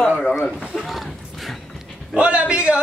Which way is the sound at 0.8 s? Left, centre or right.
Centre.